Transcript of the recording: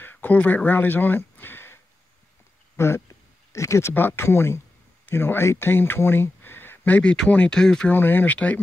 Corvette rallies on it, but it gets about 20, you know, 18, 20, maybe 22 if you're on an interstate.